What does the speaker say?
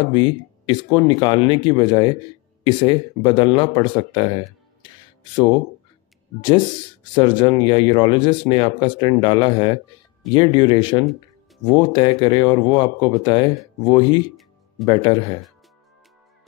भी इसको निकालने की बजाय इसे बदलना पड़ सकता है। सो जिस सर्जन या यूरोलॉजिस्ट ने आपका स्टेंट डाला है, ये ड्यूरेशन वो तय करे और वो आपको बताए, वो ही बेटर है।